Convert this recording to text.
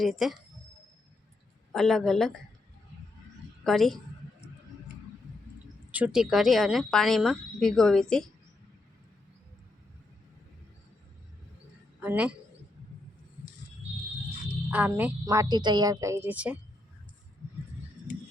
રીતે અલગ અલગ કરી છૂટી કરી અને પાણીમાં ભીગોવી હતી. અને આ મેં માટી તૈયાર કરી છે.